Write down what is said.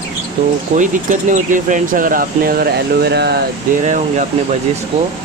तो कोई दिक्कत नहीं होती है फ्रेंड्स, अगर आपने एलोवेरा दे रहे होंगे अपने बजीज को।